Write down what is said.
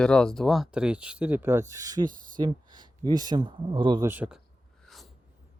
Раз, два, три, чотири, п'ять, шість, сім, вісім гроздочок.